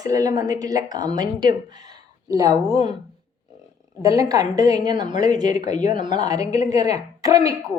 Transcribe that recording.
െല്ലാം വന്നിട്ടുള്ള കമൻറ്റും ലവും ഇതെല്ലാം കണ്ടു കഴിഞ്ഞാൽ നമ്മൾ വിചാരിക്കും, അയ്യോ നമ്മൾ ആരെങ്കിലും കയറി ആക്രമിക്കുമോ.